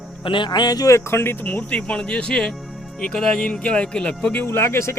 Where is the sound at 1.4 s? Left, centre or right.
Left.